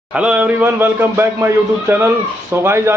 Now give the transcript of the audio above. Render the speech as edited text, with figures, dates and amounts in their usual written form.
Hello everyone, welcome back my YouTube channel. So guys,